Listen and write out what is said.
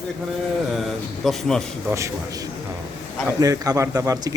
এখানে 10 মাস। 10 মাস। আপনার খাবার দাবার, চিকিৎসা।